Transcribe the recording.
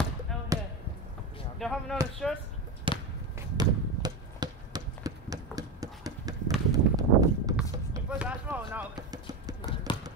Out here. Yeah. You don't have another shirt? You play basketball or no? No.